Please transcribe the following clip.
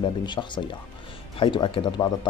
شخصية، حيث أكدت بعض.